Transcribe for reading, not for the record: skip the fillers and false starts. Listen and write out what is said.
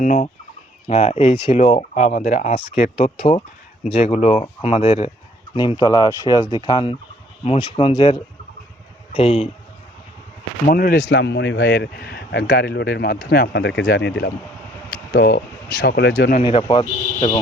এই ছিল আমাদের আজকের তথ্য, যেগুলো আমাদের নিমতলা সিরাজদিখান মুন্সিগঞ্জের এই মনিরুল ইসলাম মনি ভাইয়ের গাড়ি লোডের মাধ্যমে আপনাদেরকে জানিয়ে দিলাম। তো সকলের জন্য নিরাপদ এবং।